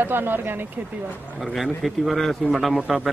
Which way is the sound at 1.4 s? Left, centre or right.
Centre.